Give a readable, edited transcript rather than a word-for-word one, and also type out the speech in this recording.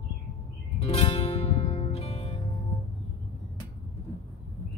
(no speech)